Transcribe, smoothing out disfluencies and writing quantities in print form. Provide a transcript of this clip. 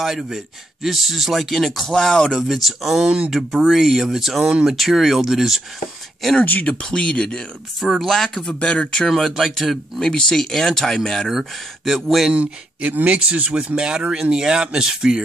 Of it. This is like in a cloud of its own debris, of its own material that is energy depleted. For lack of a better term, I'd like to maybe say antimatter, that when it mixes with matter in the atmosphere,